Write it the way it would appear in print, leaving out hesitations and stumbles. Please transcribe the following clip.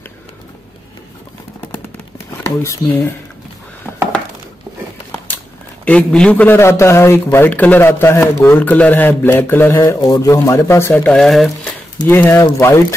और इसमें एक ब्लू कलर आता है, एक वाइट कलर आता है, गोल्ड कलर है, ब्लैक कलर है। और जो हमारे पास सेट आया है ये है वाइट।